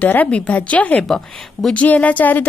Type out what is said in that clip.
ଦ୍ୱାରା ବିଭାଜ୍ୟ ହେବ। ବୁଝିହେଲା? 4।